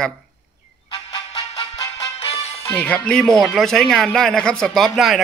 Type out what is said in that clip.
ครับ นี่ครับรีโมทเราใช้งานได้นะครับ stop ได้นะ